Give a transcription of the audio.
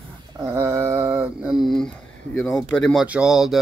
And you know, pretty much all